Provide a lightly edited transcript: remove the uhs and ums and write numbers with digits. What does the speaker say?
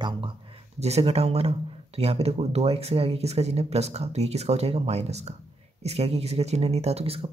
घटाऊंगा। तो जैसे घटाऊंगा ना तो यहाँ पे देखो 2x के आगे किसका चिन्ह है, प्लस का, तो ये किसका हो जाएगा, माइनस का। इसके आगे किसी का चिन्ह नहीं था तो किसका,